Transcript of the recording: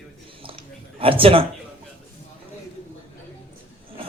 Archana.